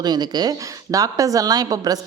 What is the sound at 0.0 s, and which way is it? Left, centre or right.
A woman's voice, right.